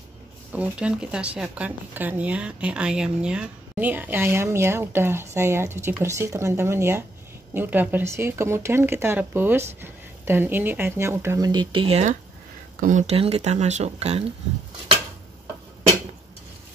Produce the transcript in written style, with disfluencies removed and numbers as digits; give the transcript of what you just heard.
Kemudian kita siapkan ikannya, ayamnya. Ini ayam ya, udah saya cuci bersih teman-teman ya. Ini udah bersih, kemudian kita rebus dan ini airnya udah mendidih ya. Kemudian kita masukkan.